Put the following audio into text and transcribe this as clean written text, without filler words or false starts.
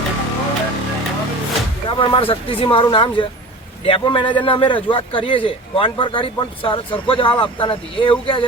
બરાબર, મારે શક્તિસિંહ મારું નામ છે. ડેપો મેનેજરને અમે રજૂઆત કરીએ છીએ, ફોન પર કરી, પણ સરખો જવાબ આપતા નથી. એ એવું કહે છે.